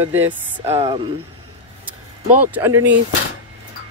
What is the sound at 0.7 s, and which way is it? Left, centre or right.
Speech, right.